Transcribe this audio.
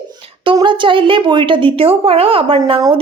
তোমরা চাইলে বড়িটা দিতেও পারো, আবার নাও।